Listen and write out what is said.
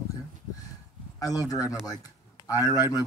Okay. I love to ride my bike. I ride my